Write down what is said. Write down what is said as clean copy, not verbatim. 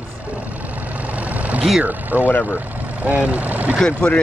gear or whatever, and you couldn't put it